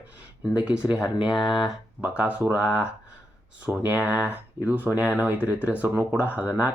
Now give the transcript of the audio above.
ಹಿಂದಕೇಸರಿ ಹರ್ನ್ಯಾ, ಬಕಾಸುರ, ಸೋನ್ಯಾ, ಇದು ಸೋನ್ಯಾ ಏನೋ ಐತ್ರಿ. ಇದ್ರ ಹೆಸರು ಕೂಡ 14.